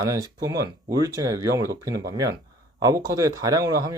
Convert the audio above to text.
않은 식품은 우울증의 위험을 높이는 반면 아보카도에 다량으로 함유.